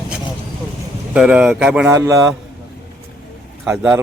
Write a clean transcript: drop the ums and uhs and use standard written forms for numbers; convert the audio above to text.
तर काय म्हणाल खासदार?